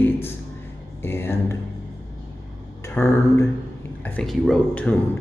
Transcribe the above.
And turned, I think he wrote tuned.